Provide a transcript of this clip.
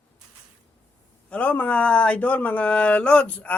Hello mga idol, mga lods.